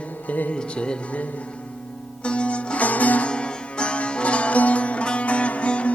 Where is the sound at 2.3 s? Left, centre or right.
Left.